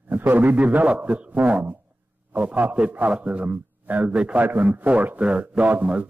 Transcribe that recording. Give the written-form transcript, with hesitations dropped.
And so we developed this form of apostate Protestantism as they try to enforce their dogmas.